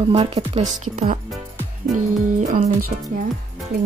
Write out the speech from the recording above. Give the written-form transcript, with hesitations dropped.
marketplace kita di online shopnya. Link.